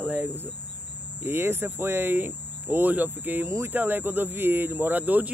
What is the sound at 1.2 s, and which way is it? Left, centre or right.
Hum, right.